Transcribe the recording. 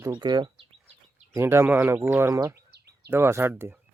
હતું કે ભીંડામાં અને ગુવારમાં દવા છાંટી દે.